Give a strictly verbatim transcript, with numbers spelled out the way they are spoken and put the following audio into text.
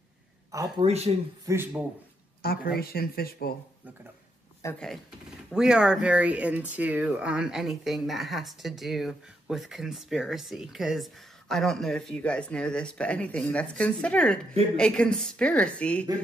Operation Fishbowl. Operation Fishbowl. Look it up. Okay. We are very into um, anything that has to do with conspiracy, because I don't know if you guys know this, but anything that's considered a conspiracy.